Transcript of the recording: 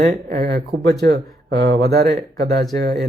ખૂબ જ વધારે કદાચ.